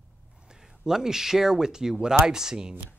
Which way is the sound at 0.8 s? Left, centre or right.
Centre.